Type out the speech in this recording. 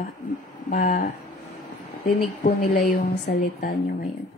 Marinig po nila yung salita niyo ngayon.